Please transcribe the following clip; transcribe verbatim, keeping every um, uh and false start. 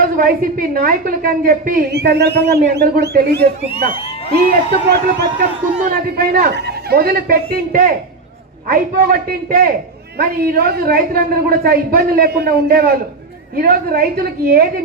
రోజు వైసీపీ నాయకులకి అని చెప్పి ఈ సందర్భంగా మీ అందరు కూడా తెలియజేసుకుంటున్నా. ఈ ఎత్తుపోతల పథకం కుందు నది పైన మొదలు పెట్టింటే, అయిపోగొట్టింటే మరి ఈ రోజు రైతులందరూ కూడా చాలా ఇబ్బంది లేకుండా ఉండేవాళ్ళు. ఈ రోజు రైతులకి ఏది